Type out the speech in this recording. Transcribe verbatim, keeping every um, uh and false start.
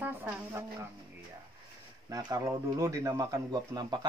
Orang belakang, iya. Nah, kalau dulu dinamakan Gua Penampakan.